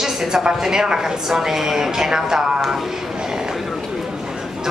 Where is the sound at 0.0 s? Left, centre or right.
Centre.